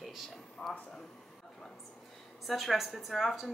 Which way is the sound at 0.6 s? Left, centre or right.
Centre.